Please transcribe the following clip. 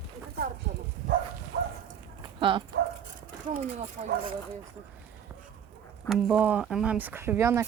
Tarcza, no. A. Czemu nie na swoim rowerze jesteś? Bo mam skrzywione.